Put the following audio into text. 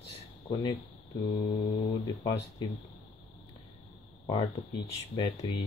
Connect to the positive part of each battery.